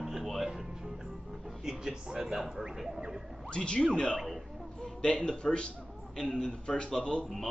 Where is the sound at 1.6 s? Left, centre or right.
Centre.